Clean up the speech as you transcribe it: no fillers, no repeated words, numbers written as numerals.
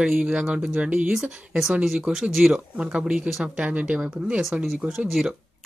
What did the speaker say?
ఈ విధంగా ఉంటుంది చూడండి. Is S1 is equals to 0. మనకు అప్పుడు equation of tangent ఏమైపోతుంది? S1 is equals to 0.